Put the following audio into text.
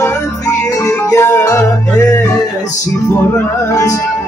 Φίδια εσύ φοράς.